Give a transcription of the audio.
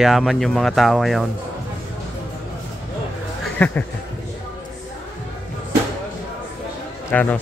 Yaman yung mga tao ngayon. Ano,